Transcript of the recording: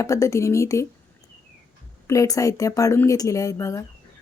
पद्धतीने मी इथे प्लेट्स आहेत त्या पाडून घेतलेल्या आहेत बघा.